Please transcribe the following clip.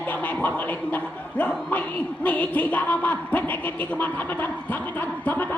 ยังไม่พ้นวลินนะครับแล้วไม่หนีฉีกออกมาเพชรแต่เกจิกมาทันไม่ทันทันไม่ทันทันไม่ทัน.